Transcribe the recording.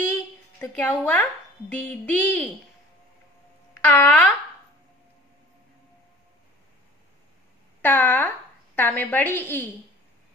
तो क्या हुआ? दीदी। आ ता, ता में बड़ी ई।